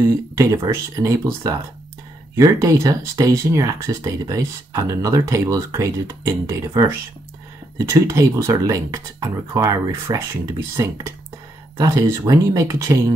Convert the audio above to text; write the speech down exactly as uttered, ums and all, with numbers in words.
Dataverse enables that. Your data stays in your Access database and another table is created in Dataverse. The two tables are linked and require refreshing to be synced. That is, when you make a change